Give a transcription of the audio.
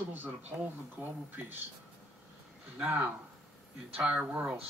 That uphold the global peace. But now, the entire world.